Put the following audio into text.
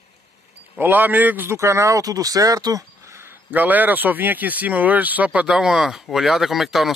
Olá amigos do canal, tudo certo? Galera, só vim aqui em cima hoje só para dar uma olhada como é que tá o nosso